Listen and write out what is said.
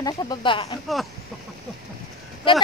Nasa baba.